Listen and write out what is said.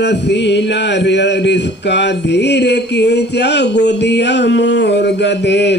रसीला rieska धीरे खींचा गोदिया मोर गदे।